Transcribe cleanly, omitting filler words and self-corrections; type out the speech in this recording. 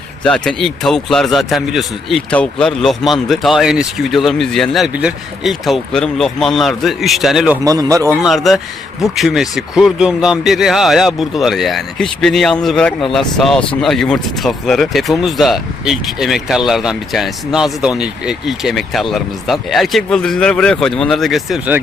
Zaten ilk tavuklar, zaten biliyorsunuz ilk tavuklar lohmandı. Ta en eski videolarımı izleyenler bilir. İlk tavuklarım lohmanlardı. 3 tane lohmanım var. Onlar da bu kümesi kurduğumdan beri hala buradalar yani. Hiç beni yalnız bırakmadılar sağ olsunlar yumurta tavukları. Tefomuz da ilk emektarlardan bir tanesi. Nazlı da onun ilk emektarlarımızdan. Erkek bıldırcınları buraya koydum. Onları da göstereyim sonra.